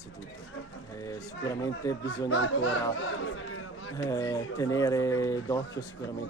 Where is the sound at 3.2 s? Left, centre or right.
Left.